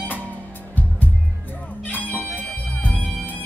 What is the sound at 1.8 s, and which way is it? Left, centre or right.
Music, left.